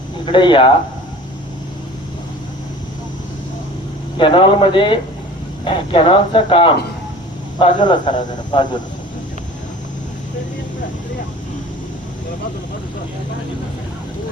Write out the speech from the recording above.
इकडे या कॅनॉलमध्ये कॅनॉलचं काम बाजूला सरा, जरा बाजूला.